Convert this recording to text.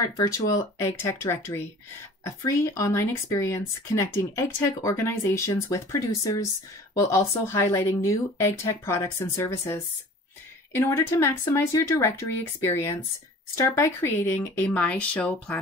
Virtual AgTech Directory, a free online experience connecting AgTech organizations with producers while also highlighting new AgTech products and services. In order to maximize your directory experience, start by creating a My Show